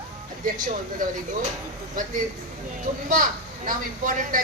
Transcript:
ಅಧ್ಯಕ್ಷ ವೃಂದದವರಿಗೂ ಮತ್ತು ತುಂಬ ನಾವು ಇಂಪಾರ್ಟೆಂಟ್.